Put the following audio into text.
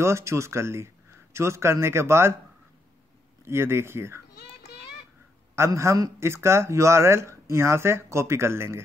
Choose कर ली। Choose करने के बाद ये देखिए, अब हम इसका URL यहाँ से कॉपी कर लेंगे।